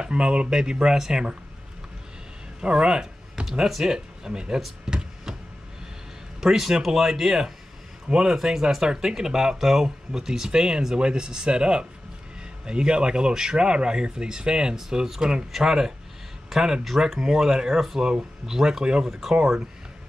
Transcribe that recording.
My little baby brass hammer. All right, and that's it. I mean, that's pretty simple idea. One of the things I start thinking about though with these fans, the way this is set up, now you got like a little shroud right here for these fans, so it's going to try to kind of direct more of that airflow directly over the card.